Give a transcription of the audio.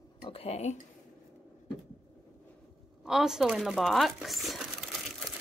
Okay. Also in the box.